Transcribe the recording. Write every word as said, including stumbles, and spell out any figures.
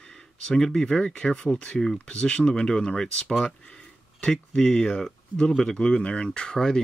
So I'm gonna be very careful to position the window in the right spot, take the uh, little bit of glue in there and try the